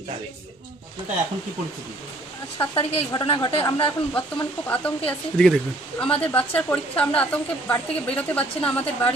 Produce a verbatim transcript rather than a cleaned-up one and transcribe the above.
ঘটনাটা এখন কি পরিস্থিতি? সাত তারিখে এই ঘটনা ঘটে। আমরা এখন বর্তমান খুব আতঙ্কে আছি। এদিকে দেখবেন। আমাদের বাচ্চার পরীক্ষা, আমরা আতঙ্কে বাড়ি থেকে বেরোতে পারছি না। আমাদের বাড়ি।